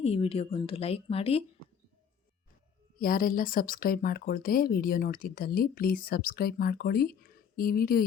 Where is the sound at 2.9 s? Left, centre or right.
Left.